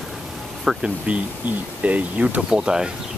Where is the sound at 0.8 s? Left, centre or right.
Right.